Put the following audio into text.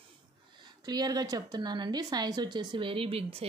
క్లియర్గా చెప్తున్నానండి. సైజ్ వచ్చేసి very big size.